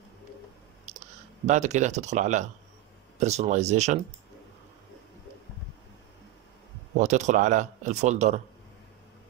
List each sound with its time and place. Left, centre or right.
0.9 s clicking: right
1.4 s a man's voice: right
7.0 s a man's voice: right